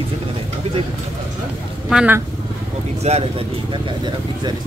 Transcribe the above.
Pizza kenapa ya? Mau pizza itu? Mana? Mau pizza dari tadi kan nggak ada pizza di sini.